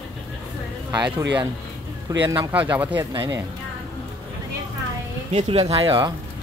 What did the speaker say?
ขายทุเรียน ทุเรียนนำเข้าจากประเทศไหนเนี่ย ประเทศไทย นี่ทุเรียนไทยเหรอ?